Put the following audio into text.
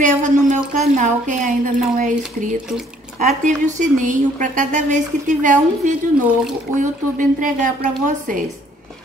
Inscreva no meu canal quem ainda não é inscrito. Ative o sininho para cada vez que tiver um vídeo novo, o YouTube entregar para vocês.